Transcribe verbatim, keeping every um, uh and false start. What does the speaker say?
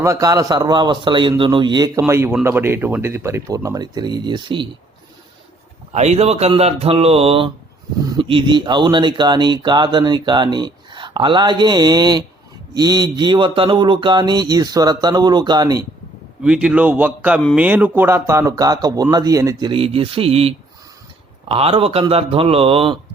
సర్వకాల సర్వావస్థల ఎందును ఏకమై ఉండబడేటువంటిది పరిపూర్ణమని తెలియజేసి, ఐదవ కందార్థంలో ఇది అవునని కానీ కాదని కానీ, అలాగే ఈ జీవతనువులు కానీ ఈశ్వర తనువులు కానీ వీటిలో ఒక్క మేను కూడా తాను కాక ఉన్నది అని తెలియజేసి, ఆరవ కందార్థంలో.